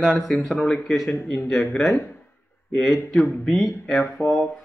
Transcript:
എന്താണ് Simpson rule equation? Integral a to b f of